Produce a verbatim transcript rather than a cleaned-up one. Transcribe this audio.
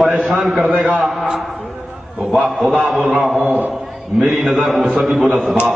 परेशान कर देगा तो बा खुदा बोल रहा हूं, मेरी नजर मुसब्बिबुल असबाब।